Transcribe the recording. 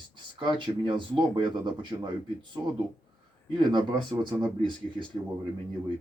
Скаче, меня злоба, я тогда починаю пить соду или набрасываться на близких, если вовремя не выпью.